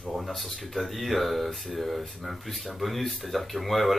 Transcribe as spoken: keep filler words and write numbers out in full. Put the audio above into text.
Pour revenir sur ce que tu as dit, euh, c'est, euh, c'est même plus qu'un bonus. C'est-à-dire que moi, voilà,